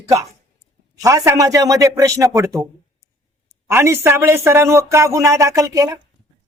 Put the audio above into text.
का हा समाजामध्ये प्रश्न पडतो. आणि साबळे सरांवर का गुन्हा दाखल केला?